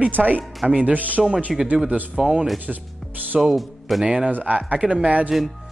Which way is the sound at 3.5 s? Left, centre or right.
Centre.